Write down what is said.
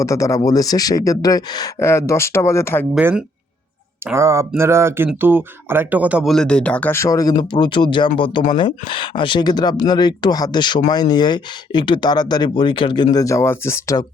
কথা তারা বলেছে। সেই ক্ষেত্রে 10টা বাজে থাকবেন আপনারা। কিন্তু আরেকটা কথা বলে দিই, ঢাকা শহরে কিন্তু প্রচুর জ্যাম বর্তমানে। আর সেক্ষেত্রে আপনারা একটু হাতে সময় নিয়ে একটু তাড়াতাড়ি পরীক্ষার কেন্দ্রে যাওয়ার চেষ্টা।